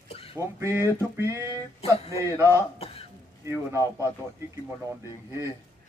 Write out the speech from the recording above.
Pumpi thupi tak ni in a, i unaupa toh i kimu nawn ding hi.